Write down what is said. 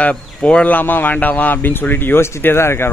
போடலாமா வேண்டாமா அப்படின்னு சொல்லிட்டு யோசிச்சுட்டே தான் இருக்கேன்.